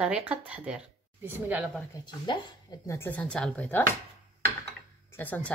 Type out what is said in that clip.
طريقه التحضير. بسم الله على بركة الله. عندنا 3 نتاع البيضات، 3 نتاع.